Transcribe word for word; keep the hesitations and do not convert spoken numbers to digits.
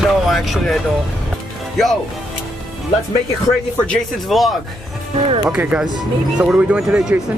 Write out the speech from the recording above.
No, actually I don't. Yo, let's make it crazy for Jason's vlog. Okay guys, so what are we doing today, Jason?